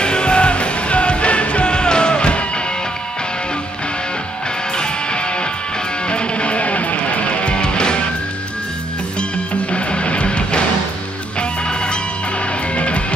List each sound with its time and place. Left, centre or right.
0.0 s music: left
4.7 s music: left
9.7 s music: left